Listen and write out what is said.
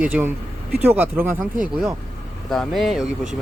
이게 지금 PTO가 들어간 상태이고요. 그 다음에 여기 보시면.